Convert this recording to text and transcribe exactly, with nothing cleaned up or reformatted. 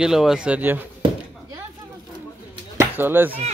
Lo voy a hacer yo. Solo eso.